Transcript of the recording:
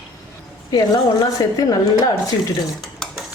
எல்லாம் ஒன்றா சேர்த்து நல்லா அடித்து விட்டுடுங்க.